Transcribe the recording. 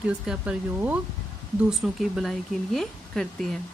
कि उसका प्रयोग दूसरों की भलाई के लिए करते हैं।